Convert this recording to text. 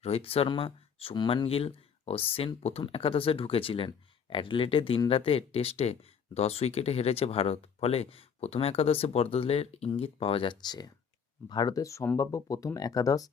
রোহিত শর্মা, শুভমান গিল, অশ্বিন প্রথম একাদশে ঢুকেছিলেন। অ্যাডিলেডে দিনরাতে টেস্টে 10 উইকেটে হেরেছে ভারত, ফলে প্রথম একাদশে বদলের ইঙ্গিত পাওয়া যাচ্ছে। ভারতের সম্ভাব্য প্রথম একাদশ।